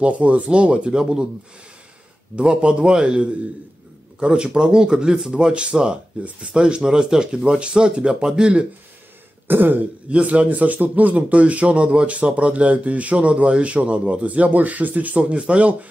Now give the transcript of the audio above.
плохое слово, тебя будут 2 по 2 или... Короче, прогулка длится 2 часа. Если ты стоишь на растяжке 2 часа, тебя побили. Если они сочтут нужным, то еще на 2 часа продляют, и еще на 2, и еще на 2. То есть я больше 6 часов не стоял.